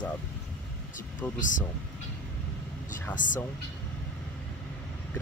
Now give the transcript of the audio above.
De produção de ração.